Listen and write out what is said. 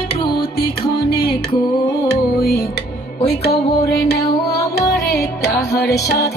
প্রতিক্ষণে কই, ওই কবরে নাও আমারে তাহার সাথে।